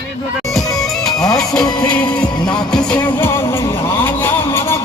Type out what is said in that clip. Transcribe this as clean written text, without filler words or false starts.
આંસુથી નાખશે.